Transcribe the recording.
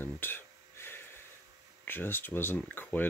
And just wasn't quite